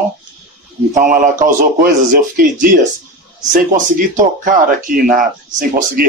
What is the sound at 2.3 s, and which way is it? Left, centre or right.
Speech, right.